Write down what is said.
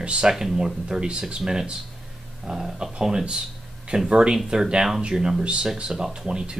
Second, more than 36 minutes. Opponents converting third downs, you're number 6, about 22.